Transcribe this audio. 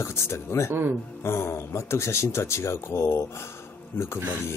くっつったけどね。うん。うん。全く写真とは違う、こう、ぬくもり。